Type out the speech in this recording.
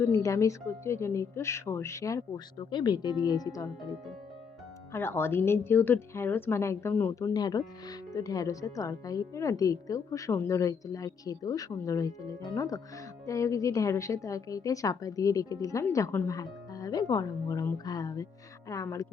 নিরামিষ করছি, ওই জন্য একটু সর্ষে আর পোস্তকে বেটে দিয়েছি তরকারিতে। আর অদিনের যেহেতু ঢ্যাঁড়স, মানে একদম নতুন ঢ্যাঁড়স, তো ঢ্যাঁড়সের তরকারিটা না দেখতেও খুব সুন্দর হয়েছিলো আর খেতেও সুন্দর হয়েছিলো, জানো তো। যাই হোক, যে ঢ্যাঁড়সের তরকারিটা চাপা দিয়ে রেখে দিলাম, যখন ভাত খাওয়া হবে গরম গরম খাওয়া হবে। আর আমার।